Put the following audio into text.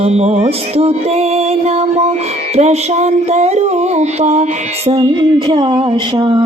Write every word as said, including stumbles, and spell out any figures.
ನಮೋಸ್ತು ತೇ ನಮೋ ಪ್ರಶಾಂತರೂಪ ಸಂಧ್ಯಾ.